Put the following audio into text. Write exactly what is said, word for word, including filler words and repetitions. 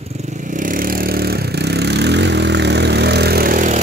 (no speech)